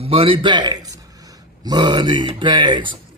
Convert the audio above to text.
Money bags. Money bags.